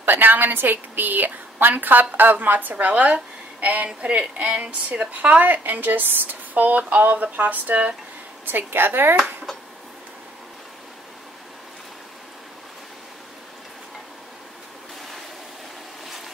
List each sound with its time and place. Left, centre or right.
0.0 s a woman's voice: right
8.5 s a woman's voice: right